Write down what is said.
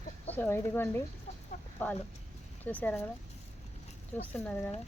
So ఇదిగోండి పాలు, చూసారు కదా, చూస్తున్నారు కదా.